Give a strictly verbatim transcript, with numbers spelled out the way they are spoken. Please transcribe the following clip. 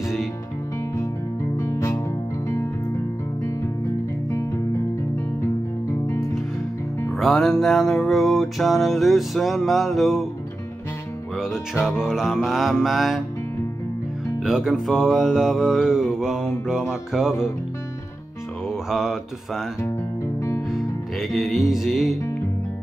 Running down the road trying to loosen my load. World of trouble on my mind. Looking for a lover who won't blow my cover. So hard to find. Take it easy.